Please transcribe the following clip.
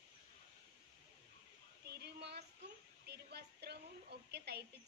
തിരുമാസ്കും തിരുവസ്ത്രവും ഒക്കെ തയ്പ്പിച്ച്.